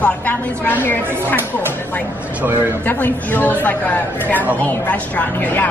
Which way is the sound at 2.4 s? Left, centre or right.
Right.